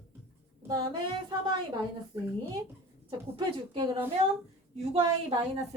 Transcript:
그 다음에 3y 마이너스 a. 자, 곱해줄게. 그러면 6y 마이너스.